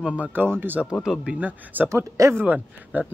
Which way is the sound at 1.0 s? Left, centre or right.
Centre.